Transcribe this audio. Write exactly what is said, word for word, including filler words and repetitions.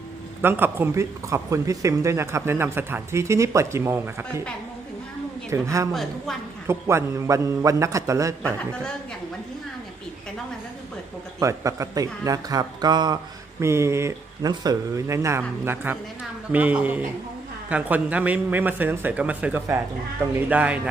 ต้องขอบคุณพี่ขอบคุณพี่ซิมด้วยนะครับ แนะนำสถานที่ที่นี่เปิดกี่โมงอะครับพี่ เปิดแปดโมงถึงห้าโมงเย็น ถึงห้าโมง เปิดทุกวันค่ะ ทุกวันวันวันนักขัตฤกษ์เปิดไหมครับ นักขัตฤกษ์อย่างวันที่ห้าเนี่ยปิด แต่นอกนั้นก็คือเปิดปกติ เปิดปกตินะครับ ก็มีหนังสือแนะนำนะครับ หนังสือแนะนำแล้วก็ มี ของตกแต่งห้องพระ ทางคนถ้าไม่ไม่มาซื้อหนังสือก็มาซื้อกาแฟตรงตรงนี้ได้นะ